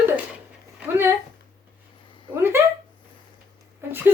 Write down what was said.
Bu ne? Bu ne?